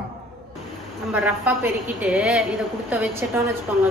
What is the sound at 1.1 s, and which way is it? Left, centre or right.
A woman's voice, centre.